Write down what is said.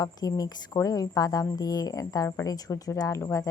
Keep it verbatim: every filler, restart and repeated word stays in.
দিয়ে মিক্স করে ওই বাদাম দিয়ে, তারপরে ঝুরঝুরে আলু ভাজা।